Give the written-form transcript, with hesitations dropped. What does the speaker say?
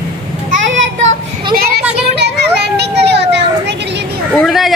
अरे तो पैराशूट है ना, लैंडिंग के लिए होता है, उड़ने के लिए नहीं होता। उड़ना।